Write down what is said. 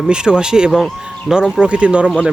মিষ্টভাষী এবং নরম প্রকৃতি, নরম মনের।